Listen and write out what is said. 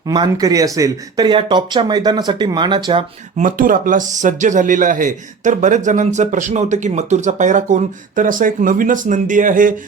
मानकरी असेल. तर या टॉपच्या मैदानासाठी मानाच्या मथुर आपला सज्ज झालेला आहे. तर बरेच जणांचा प्रश्न होतं की मथुरचा पायरा कोण, तर असा एक नवीनच नंदी आहे.